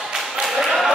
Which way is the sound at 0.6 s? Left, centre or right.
Centre.